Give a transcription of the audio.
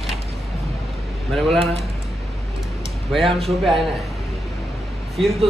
मैंने बोला ना भैया, हम शो पे आए ना, फील तो।